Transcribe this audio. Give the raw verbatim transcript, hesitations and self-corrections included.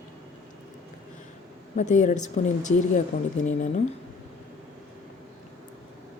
ಮತ್ತು ಎರಡು ಸ್ಪೂನ್ ಇಲ್ಲಿ ಜೀರಿಗೆ ಹಾಕ್ಕೊಂಡಿದ್ದೀನಿ ನಾನು.